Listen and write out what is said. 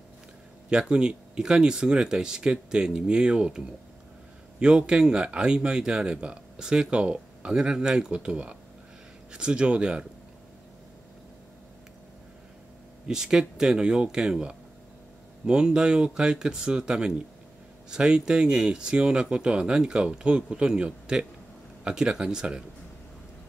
逆に、いかに優れた意思決定に見えようとも、要件が曖昧であれば成果を上げられないことは必定である。意思決定の要件は、問題を解決するために最低限必要なことは何かを問うことによって明らかにされる。